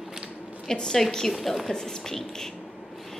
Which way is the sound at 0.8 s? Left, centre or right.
Centre.